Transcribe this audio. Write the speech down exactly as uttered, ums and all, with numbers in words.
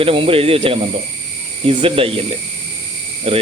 ഇതിന്റെ മുമ്പിൽ എഴുതി വെച്ചേക്കുന്നുണ്ടോ Z I L.